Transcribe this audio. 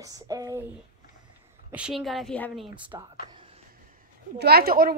A machine gun if you have any in stock. Do I have to order?